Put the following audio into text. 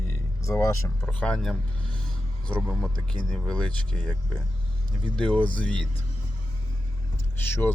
І за вашим проханням зробимо такий невеличкий, якби, відеозвіт, що